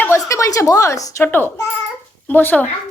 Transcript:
বসতে বলছে, বস ছোট, বসো।